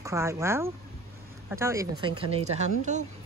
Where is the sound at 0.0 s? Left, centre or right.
Centre.